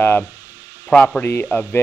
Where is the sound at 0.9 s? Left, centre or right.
Centre.